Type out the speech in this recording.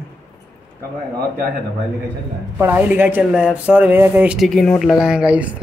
कब आएगा? और क्या चल रहा है, पढ़ाई लिखाई चल रहा है? पढ़ाई लिखाई चल रहा है। अब सर भैया का स्टिकी नोट लगाएंगे गाइस।